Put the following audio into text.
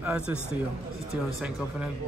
It's a steel. It's a steel St. Copenhagen.